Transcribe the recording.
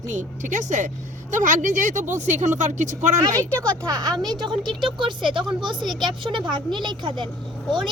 ঠিক আছে? তো ভাগ্নি যেহেতু বলছি, এখানে তো আর কিছু করার নাই। আরেকটা কথা, আমি যখন টিকটক করছে তখন বলছি যে ক্যাপশনে ভাগ্নি লেখা দেন। উনি।